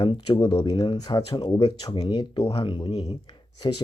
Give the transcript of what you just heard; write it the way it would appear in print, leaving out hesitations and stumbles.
남쪽의 너비는 4,500척이니 또한 문이 셋이.